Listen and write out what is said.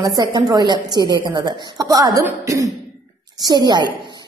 Second റോയിൽ ചെയ്തേക്കുന്നത്. അപ്പോൾ അതും ശരിയായി.